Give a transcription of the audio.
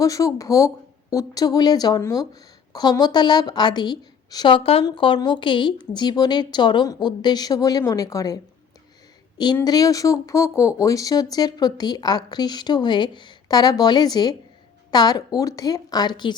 সুখ ভোগ, উচ্চকুলে জন্ম, ক্ষমতালাভ আদি সকাম কর্মকেই জীবনের চরম উদ্দেশ্য বলে মনে করে। ইন্দ্রিয় সুখভোগ ও ঐশ্বর্যের প্রতি আকৃষ্ট হয়ে তারা বলে যে তার ঊর্ধ্বে আর কিছু।